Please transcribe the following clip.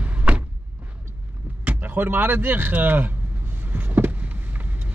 Gooi hem maar dicht.